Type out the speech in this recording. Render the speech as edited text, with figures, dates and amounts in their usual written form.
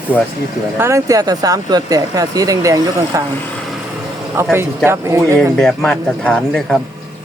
ตัวสี่ตัวได้ ถ้าลังเทือกับสามตัวแตกค่ะ สีแดงๆอยู่ข้างๆเอาไป ถ้าสิจับคู่เองแบบมาตรฐานเลยครับ